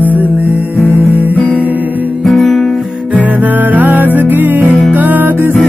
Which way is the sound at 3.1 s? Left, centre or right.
Right.